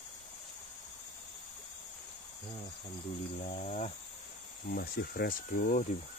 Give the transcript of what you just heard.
Alhamdulillah masih fresh bro.